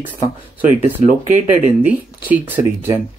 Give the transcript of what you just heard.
தான். So it is located in the cheeks region.